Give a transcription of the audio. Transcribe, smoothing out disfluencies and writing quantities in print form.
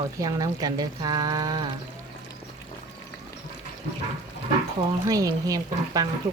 เที่ยงนำกันเด้อค่ะ ขอให้เฮงๆ ปังๆ ทุก